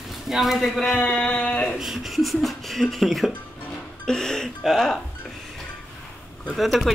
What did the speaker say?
やめてくれー。あ、こんなとこ。